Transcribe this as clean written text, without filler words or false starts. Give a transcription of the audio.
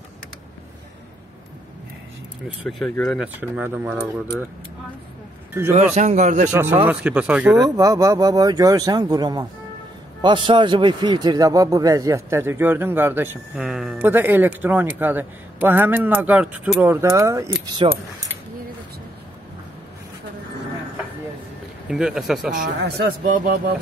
İndi sökə görə nə çıxır, mənə də maraqlıdır. Görsən qardaşım, bax. Açılmaz ki, basar görə. Bu, bax, bax, bax, bax, görsən qurumu. Bax, sadəcə bu filtr də bax bu vəziyyətdədir. Gördün qardaşım. Bu da elektronikadır. Bu həmin naqar tutur orada, ipso. İndi əsas aşağı. Əsas bax, bax, bax.